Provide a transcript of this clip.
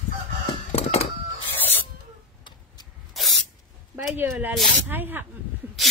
Bây giờ là lão thái hậm.